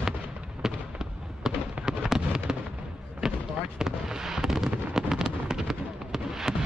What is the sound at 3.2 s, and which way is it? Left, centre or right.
Basketball bounce, centre.